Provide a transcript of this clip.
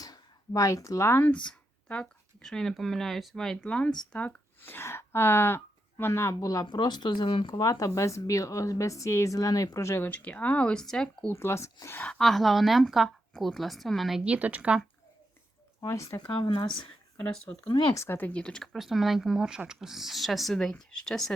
White Lands, так, якщо я не помиляюсь, White Lands, так. Вона була просто зеленкувата, без цієї зеленої прожилочки. А ось це Кутлас. Аглаонемка Кутлас. Це у мене діточка. Ось така у нас красотка. Ну, як сказати, діточка, просто в маленькому горшочку ще сидить. Ще сидить.